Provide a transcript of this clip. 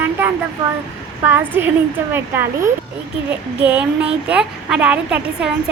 అంటే అంత ఫాస్ట్గా నించోబెట్టాలి. ఈ గేమ్ని అయితే మా డాడీ 37.